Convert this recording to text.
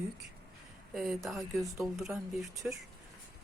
Büyük, daha göz dolduran bir tür.